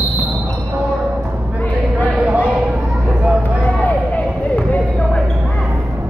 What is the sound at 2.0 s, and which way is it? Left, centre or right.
Speech, right.